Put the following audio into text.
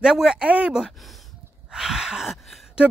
That we're able to